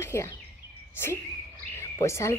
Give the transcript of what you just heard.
Magia. Sí, pues algo.